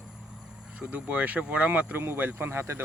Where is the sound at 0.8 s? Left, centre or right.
Right.